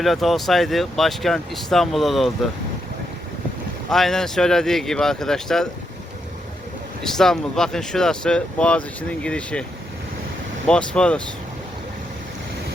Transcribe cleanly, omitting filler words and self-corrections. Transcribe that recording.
Devlet olsaydı başkent İstanbul olurdu. Aynen söylediği gibi arkadaşlar. İstanbul. Bakın şurası Boğaziçi'nin girişi. Bosforus.